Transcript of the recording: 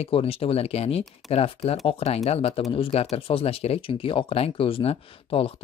Ko'rinishda bo'lar ekan, ya'ni grafiklar oq rangda. Albatta buni o'zgartirib sozlash kerak, chunki oq rang ko'zni toliqtiradi.